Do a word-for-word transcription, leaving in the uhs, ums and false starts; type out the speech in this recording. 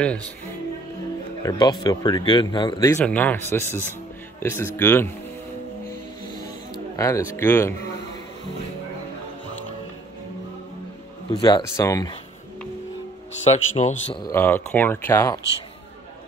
Is. They both feel pretty good. Now, these are nice. This is this is good. That is good. We've got some sectionals, uh, corner couch.